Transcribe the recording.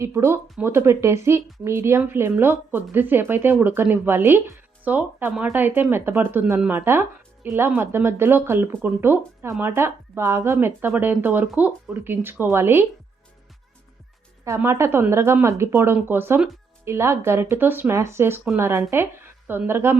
ఇప్పుడు మూత పెట్టేసి మీడియం ఫ్లేమ్లో కొద్దిసేపు అయితే ఉడకనివ్వాలి. సో టమాటా అయితే మెత్తబడుతుందన్నమాట. ఇలా మధ్య మధ్యలో కలుపుకుంటూ టమాటా బాగా మెత్తబడేంత వరకు ఉడికించుకోవాలి. టమాటా తొందరగా మగ్గిపోవడం కోసం ఇలా గరిటెతో స్మాష్ చేసుకున్నారంటే తొందరగా.